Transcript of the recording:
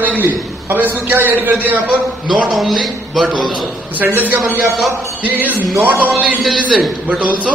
के लिए हमने इसको क्या ऐड कर दिया यहाँ पर, not only but also. तो सेंटेंस क्या बन गया आपका, he is not only intelligent but also।